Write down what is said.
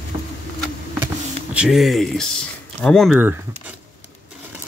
Jeez. I wonder.